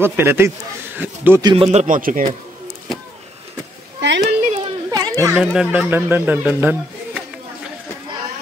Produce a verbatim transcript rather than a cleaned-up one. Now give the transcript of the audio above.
बहुत पहले थे, दो तीन बंदर पहुंच चुके हैं। Done done done done done done done done done.